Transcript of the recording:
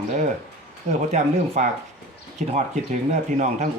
เด้อ พ่อแต้มลืมฝากคิดฮอดคิดถึงเด้อพี่น้องทั้ง